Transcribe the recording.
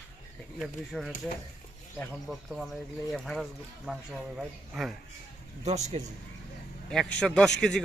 এগুলো বিষয় হচ্ছে এখন বর্তমানে এগুলো এভারেজ মাংস হবে ভাই 10 কেজি। 110 কেজি।